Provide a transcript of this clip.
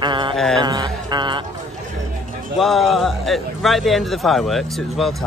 Well, right at the end of the fireworks, it was well timed.